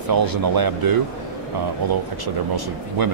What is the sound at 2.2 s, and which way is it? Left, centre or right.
Speech, right.